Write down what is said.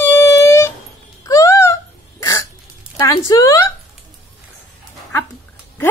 तानसू आप।